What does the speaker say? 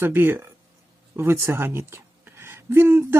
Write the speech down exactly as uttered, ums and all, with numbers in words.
Собі вициганіть. Він.